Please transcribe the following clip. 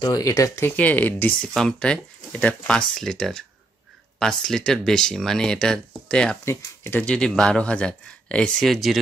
তো এটার থেকে এই ডিসি পাম্পটায় এটা 5 লিটার বেশি, মানে এটাতে আপনি এটা যদি 12,000 এসিও 0।